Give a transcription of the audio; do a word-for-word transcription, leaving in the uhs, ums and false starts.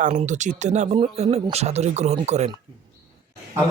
আনন্দ চিত্তে নেন এবং এবং সাদরে গ্রহণ করেন।